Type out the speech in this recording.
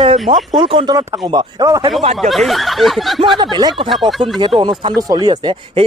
মই ফুল কণ্ট্ৰলত থাকোঁ বাৰু। এইবাৰ সেইবোৰ বাদ দিয়ক। সেই মই এটা বেলেগ কথা কওকচোন, যিহেতু অনুষ্ঠানটো চলি আছে, সেই।